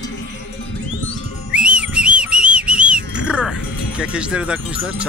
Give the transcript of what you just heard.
Kekeçleri takmışlar.